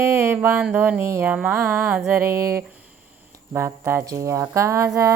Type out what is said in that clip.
बांधोनिया माजरे. भक्ताची Akaza.